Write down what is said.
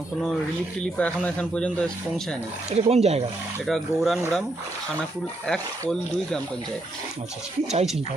কোনো রিলিফ টিলিফ এখনও এখান পর্যন্ত এসে পৌঁছায়নি। এটা কোন জায়গা? এটা গৌরান গ্রাম, খানাকুল 1 পোল 2 গ্রাম পঞ্চায়েত। আচ্ছা, কি চাইছেন?